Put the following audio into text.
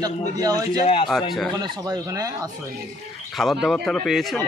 খুলে দেওয়া হয়েছে। আচ্ছা। ওখানে সবাই ওখানে আশ্রয় নিয়েছে। খাবার দাবার তারা পেয়েছেন?